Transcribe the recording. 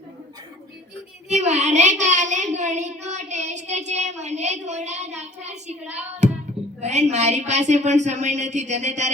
દીદી, દીદી, મારે કાલે ગણિતનો ટેસ્ટ છે, મને થોડા દાખલા શીખડાવો. બહેન, મારી પાસે પણ સમય નથી, તને તારે.